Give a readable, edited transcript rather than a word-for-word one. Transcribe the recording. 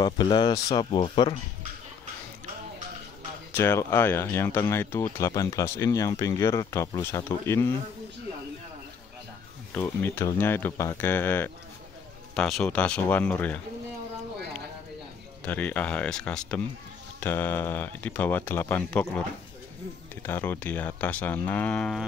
12 subwoofer CLA ya, yang tengah itu 18 in, yang pinggir 21 in. Untuk middle-nya itu pakai taso-tasoan lur ya, dari AHS Custom. Ada di bawah 8 box lur, ditaruh di atas sana.